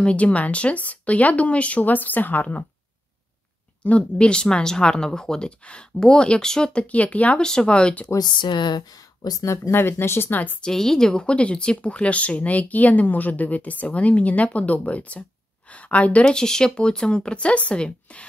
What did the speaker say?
Dimensions, то я думаю, що у вас все гарно. Ну, більш-менш гарно виходить. Бо якщо такі, як я, вишивають, ось навіть на 16 аїді виходять оці пухляші, на які я не можу дивитися, вони мені не подобаються. А й, до речі, ще по цьому процесові.